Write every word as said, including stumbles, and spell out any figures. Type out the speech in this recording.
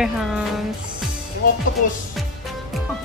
Dirhams. Yung octopus.